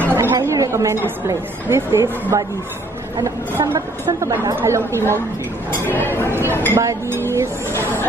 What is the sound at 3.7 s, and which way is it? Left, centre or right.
A woman's voice, right.